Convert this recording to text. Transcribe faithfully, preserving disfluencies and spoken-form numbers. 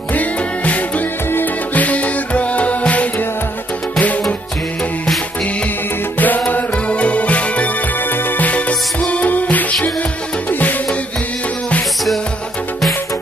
Не выбирая путей и дорог, случай явился.